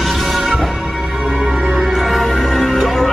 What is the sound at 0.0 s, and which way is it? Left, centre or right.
Music, centre.